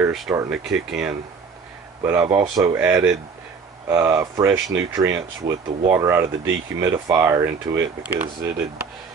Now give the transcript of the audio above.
Is starting to kick in, but I've also added fresh nutrients with the water out of the dehumidifier into it because it had